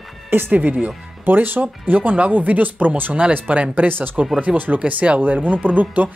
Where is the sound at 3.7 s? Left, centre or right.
Right.